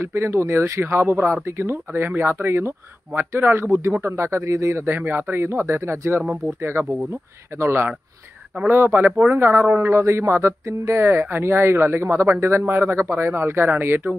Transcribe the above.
താല്പര്യം തോന്നിയത് ഷിഹാബ് പ്രാർത്ഥിക്കുന്നു, അദ്ദേഹം യാത്ര ചെയ്യുന്നു, മറ്റൊരാൾക്ക് ബുദ്ധിമുട്ടുണ്ടാക്കാത്ത രീതിയിൽ അദ്ദേഹം യാത്ര ചെയ്യുന്നു, അദ്ദേഹത്തിന് ഹജ്ജ് കർമ്മം പൂർത്തിയാക്കാൻ പോകുന്നു എന്നുള്ളതാണ്. നമ്മൾ പലപ്പോഴും കാണാറുള്ളത് ഈ മതത്തിന്റെ അനുയായികൾ അല്ലെങ്കിൽ മതപണ്ഡിതന്മാരെന്നൊക്കെ പറയുന്ന ആൾക്കാരാണ് ഏറ്റവും